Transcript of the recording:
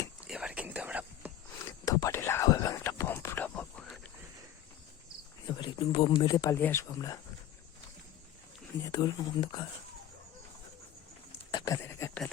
এবার কিন্তু আমরা ধোপাটি লাগাবো এবং একটা বোম ফুটাবো। এবার একটু বোম মেরে পালিয়ে আসবো আমরা। মানে এত বড় অন্ধকার। একটা।